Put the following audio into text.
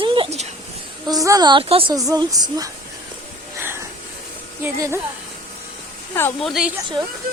Hızlan arkası hızlansın. Gelelim. Ha, burada hiçbir şey yok.